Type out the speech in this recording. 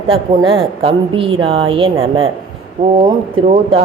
குண கம்பீராய நம. ஓம்.